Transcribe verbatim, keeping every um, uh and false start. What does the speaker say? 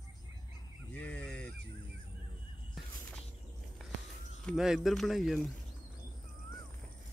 ये चीज़। मैं इधर बनाई जाना।